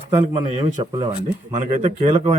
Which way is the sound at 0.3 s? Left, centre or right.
Centre.